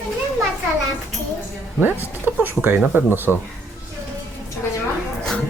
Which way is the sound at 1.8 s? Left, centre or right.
Right.